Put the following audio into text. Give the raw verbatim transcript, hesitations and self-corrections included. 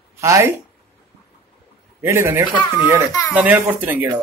Hi ಹೇಳಿ, ನಾನು ಹೇಳ್ಕೊಡ್ತೀನಿ ಹೇಳಿ, ನಾನು ಹೇಳ್ಕೊಡ್ತೀನಿ ಹಂಗೆ ಹೇಳುವ.